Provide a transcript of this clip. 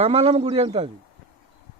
మల్లమ్మ గుడి అంట అది.